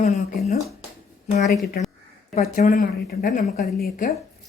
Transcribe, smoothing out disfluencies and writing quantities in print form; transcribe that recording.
മണമൊക്കെ ഒന്ന് മാറി കിട്ടണം. പച്ചമണം മാറിയിട്ടുണ്ട്. നമുക്കതിലേക്ക്